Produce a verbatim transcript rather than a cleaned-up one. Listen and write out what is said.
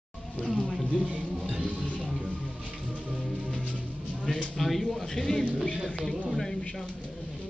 והיו אחרים שחיכו להם שם.